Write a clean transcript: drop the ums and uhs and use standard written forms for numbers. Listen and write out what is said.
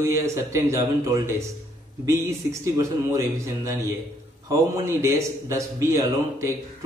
A certain job in 12 days. B is 60% more efficient than A. How many days does B alone take to